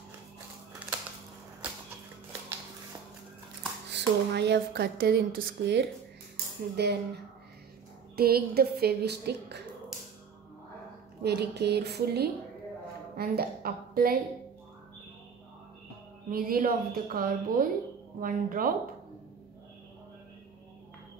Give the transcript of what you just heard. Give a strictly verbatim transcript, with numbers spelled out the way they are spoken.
So I have cut it into square. Then take the Fevistick very carefully and apply middle of the cardboard one drop.